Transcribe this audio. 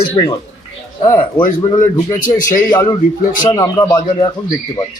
West Bengal, হ্যাঁ, West বেঙ্গলে ঢুকেছে, সেই আলুর রিফ্লেকশন আমরা বাজারে এখন দেখতে পাচ্ছি।